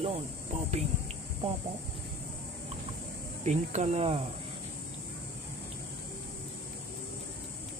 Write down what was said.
Balloon popping, pop, pop. Pink color.